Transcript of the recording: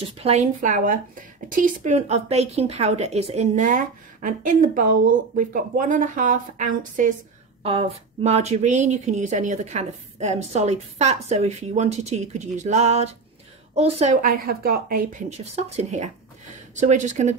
Just plain flour. A teaspoon of baking powder is in there, and in the bowl we've got 1.5 ounces of margarine. You can use any other kind of solid fat, so if you wanted to, you could use lard. Also, I have got a pinch of salt in here. So we're just going to